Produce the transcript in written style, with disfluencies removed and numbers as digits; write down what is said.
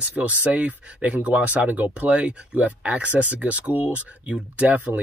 Feel safe. They can go outside and go play. You have access to good schools. You definitely